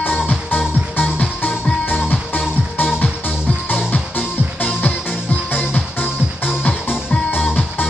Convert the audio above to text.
(no speech)